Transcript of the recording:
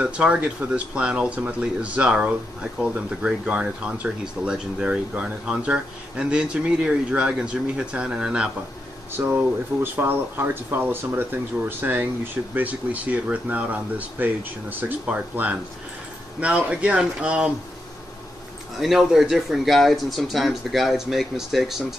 The target for this plan ultimately is Zaro. I called him the Great Garnet Hunter. He's the legendary Garnet Hunter. And the intermediary dragons are Mihatan and Anapa. So if it was hard to follow some of the things we were saying, you should basically see it written out on this page in a 6-part plan. Now, again, I know there are different guides, and sometimes the guides make mistakes.